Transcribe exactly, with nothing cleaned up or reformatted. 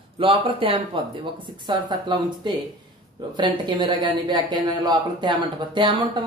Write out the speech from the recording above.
లోపల తేమ పోద్ది. ఒక సిక్స్ అవర్స్ అట్లా ఉంచితే ఫ్రంట్ కెమెరా కానీ బ్యాక్ కెమెరా లోపల తేమ ఉంటుంది. తేమ ఉండటం.